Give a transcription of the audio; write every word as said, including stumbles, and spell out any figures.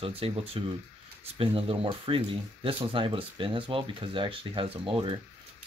So it's able to spin a little more freely. This one's not able to spin as well because it actually has a motor.